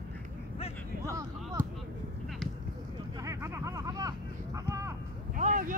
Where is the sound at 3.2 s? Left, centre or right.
Centre.